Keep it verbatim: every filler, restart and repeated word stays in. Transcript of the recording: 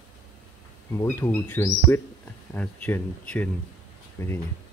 Mối thù truyền quyết à, truyền truyền cái gì nhỉ?